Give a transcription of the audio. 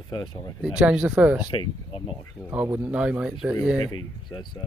The first, I reckon. It James the First? I think. I'm not sure. I wouldn't know, mate. It's but yeah. Heavy, so it's,